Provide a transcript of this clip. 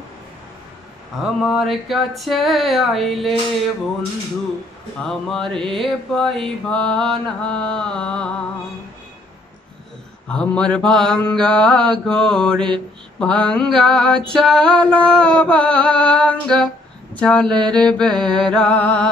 আমার কাছে আইলে বন্ধু আমারে পাইবা না। আমার ভাঙ্গা ঘরে ভাঙ্গা চালা, ভাঙ্গা চালের বেড়া।